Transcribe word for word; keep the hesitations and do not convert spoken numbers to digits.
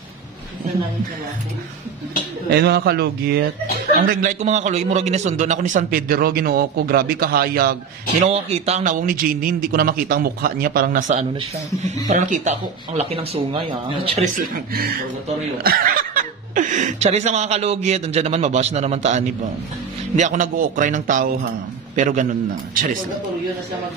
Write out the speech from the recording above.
Ayun mga kalugit. Ang ring light ko mga kalugit, murag ginasundo na ako ni San Pedro, Ginoo ko, grabe kahayag. Hindi na ko kita ang nawong ni Jenny, hindi ko na makita ang mukha niya, parang nasa ano na siya. Parang nakita ko, ang laki ng sungay ah. Charis lang. Purgatorio. Charis lang mga kalugit, nandiyan naman mabash na naman taan ba. Hindi ako nag-uokray ng tao ha. Pero ganun na. Charis lang. Purgatorio na siya.